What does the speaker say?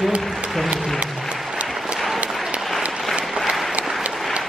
17.